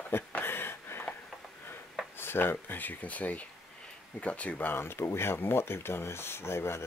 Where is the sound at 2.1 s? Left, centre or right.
Left.